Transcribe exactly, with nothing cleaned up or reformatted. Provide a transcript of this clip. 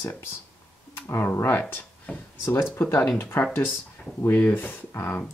All right, so let's put that into practice with um,